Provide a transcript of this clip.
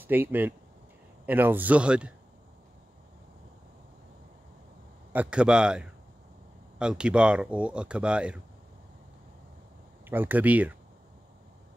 Statement and al-Zuhd al-Kabair, al-Kibar or al-Kabair, al-Kabir.